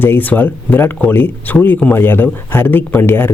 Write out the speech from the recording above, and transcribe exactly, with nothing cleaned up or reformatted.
Jaiswal, Virat Kohli, Suryakumar Yadav, Hardik Pandya.